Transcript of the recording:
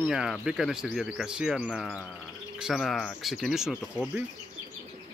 Μπήκανε στη διαδικασία να ξαναξεκινήσουν το χόμπι.